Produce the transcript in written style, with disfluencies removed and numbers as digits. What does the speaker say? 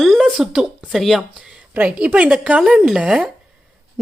சுற்றும், சரியா? ரைட். இப்போ இந்த கலனில்